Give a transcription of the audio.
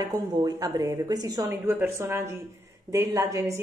Con voi a breve. Questi sono i due personaggi della Genesi.